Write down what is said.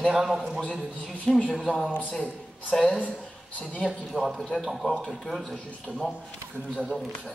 Généralement composé de 18 films, je vais vous en annoncer 16. C'est dire qu'il y aura peut-être encore quelques ajustements que nous adorons faire.